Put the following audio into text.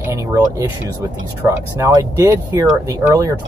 Any real issues with these trucks. Now, I did hear the earlier